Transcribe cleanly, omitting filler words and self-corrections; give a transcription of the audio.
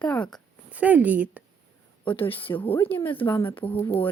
Так, це лід. Отож сьогодні ми з вами поговоримо.